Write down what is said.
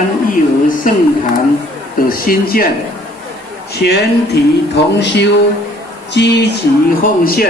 育儿圣堂的兴建，全体同修积极奉献。